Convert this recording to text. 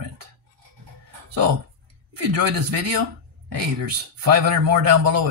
So, if you enjoyed this video, hey, there's 500 more down below.